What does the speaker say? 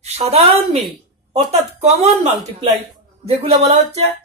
সাধারণ মিল অর্থাৎ common multiply যেগুলো বলা হচ্ছে।